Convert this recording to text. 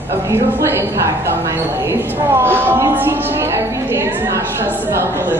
A beautiful impact on my life. You teach me every day to not stress about the little.